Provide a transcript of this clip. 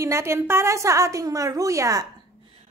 Natin para sa ating maruya.